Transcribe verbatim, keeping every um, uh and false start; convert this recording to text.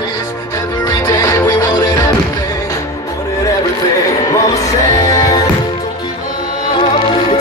Every day we wanted everything, wanted everything. Mama said, don't give up.